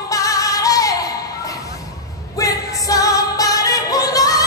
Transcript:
With somebody who loves.